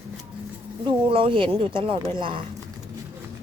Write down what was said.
ดูเราเห็นอยู่ตลอดเวลา